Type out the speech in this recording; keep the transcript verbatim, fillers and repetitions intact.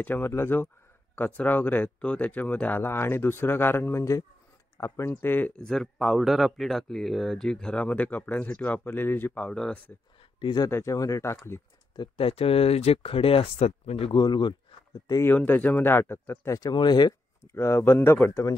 त्याच्यामधला जो कचरा वगैरे आहे तो त्याच्यामध्ये आला. आणि दुसरं कारण म्हणजे आपण ते जर पावडर आपली टाकली, जी घरामध्ये कपड्यांसाठी वापरलेली जी पावडर असते ती जर त्याच्यामध्ये टाकली तर त्याचे जे खडे असतात म्हणजे गोल गोल, ते येऊन त्याच्यामध्ये अटकतात, त्याच्यामुळे हे बंद पडतं. म्हणजे.